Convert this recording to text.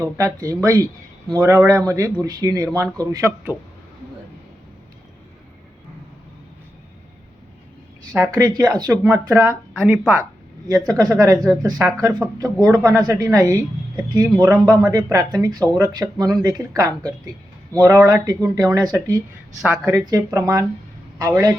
छोटा थेंबही मोरावळ्यामध्ये बुरशी निर्माण करू शकतो. साखरेची अचूक मात्रा आणि पाक याचं कसं करायचं, तर साखर फक्त गोडपणासाठी नाही, तर ती मुरंबामध्ये प्राथमिक संरक्षक म्हणून देखील काम करते. मोरावळा टिकून ठेवण्यासाठी साखरेचे प्रमाण आवळ्या.